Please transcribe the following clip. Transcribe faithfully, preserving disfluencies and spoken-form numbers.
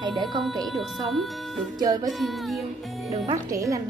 Hãy để con trẻ được sống, được chơi với thiên nhiên, đừng bắt trẻ làm.